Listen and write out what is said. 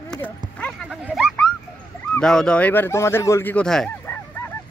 দাও দাও, এবারে তোমাদের গোল কি কোথায়?